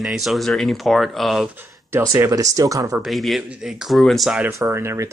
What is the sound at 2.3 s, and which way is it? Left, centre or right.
Speech, right.